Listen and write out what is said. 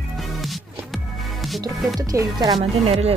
Questo trucchetto ti aiuterà a mantenere le